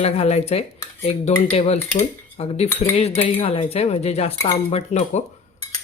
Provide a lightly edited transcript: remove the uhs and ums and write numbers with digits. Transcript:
घालायचं आहे 1-2 टेबलस्पून अगदी फ्रेश दही घालायचं आहे, म्हणजे जास्त आंबट नको.